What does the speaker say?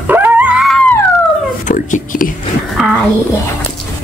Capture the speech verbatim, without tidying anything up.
Poor Kiki. I.